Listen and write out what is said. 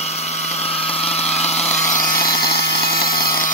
(no speech)